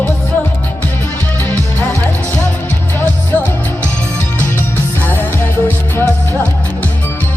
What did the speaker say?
한참 울었어. 사랑하고 싶었어.